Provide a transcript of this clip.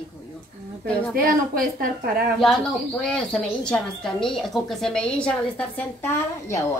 Dijo yo. Ah, pero usted ya no puede estar parada. Ya no puedo, se me hinchan las canillas, con que se me hinchan al estar sentada y ahora.